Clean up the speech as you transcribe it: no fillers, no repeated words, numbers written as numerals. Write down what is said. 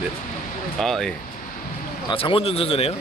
네. 아, 예. 아, 장원준 선수네요?